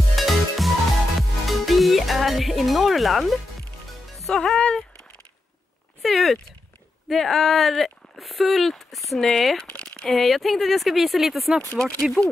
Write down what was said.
Vi är i Norrland. Så här ser det ut. Det är fullt snö. Jag tänkte att jag ska visa lite snabbt vart vi bor.